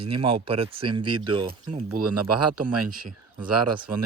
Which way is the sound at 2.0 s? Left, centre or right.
Right.